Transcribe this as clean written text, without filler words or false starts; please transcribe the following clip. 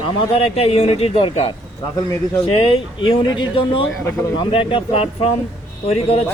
আমাদের একটা ইউনিটির দরকার, সেই ইউনিটির জন্য আমরা একটা প্ল্যাটফর্ম তৈরি করেছি।